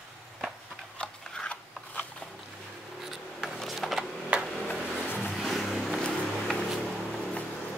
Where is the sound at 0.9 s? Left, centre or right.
Centre.